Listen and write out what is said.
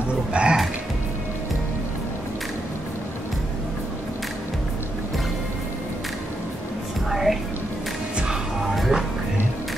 A little back. It's hard. It's hard, okay.